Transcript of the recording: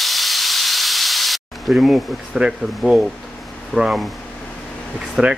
To remove extracted bolt from extractor.